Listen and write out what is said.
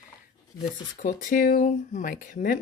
This is cool too. My commitment.